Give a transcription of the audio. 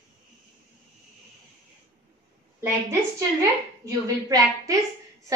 Like this, children, you will practice.